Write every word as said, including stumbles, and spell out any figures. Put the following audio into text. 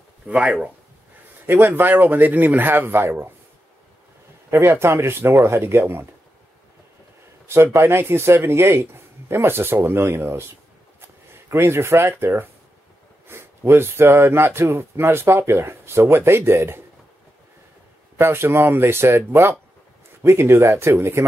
Viral. It went viral when they didn't even have viral. Every optometrist in the world had to get one. So by nineteen seventy-eight, they must have sold a million of those. Green's Refractor was uh, not too, not as popular. So what they did, Bausch and Lomb, they said, well, we can do that too. And they came